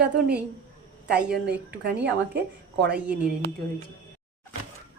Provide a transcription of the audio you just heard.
তো নেই, তাই জন্য একটুখানি আমাকে কড়াইয়ে নেড়ে নিতে হয়েছে।